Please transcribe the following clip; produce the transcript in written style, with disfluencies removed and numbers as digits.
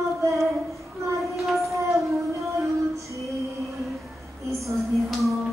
Marljivo se u njoj uči i s osmijehom.